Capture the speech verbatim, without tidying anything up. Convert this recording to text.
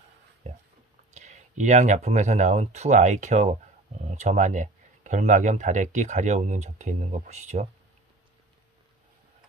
일양약품에서 나온 투 아이케어 어, 점안에 결막염, 다래끼, 가려우는 적혀 있는 거 보시죠.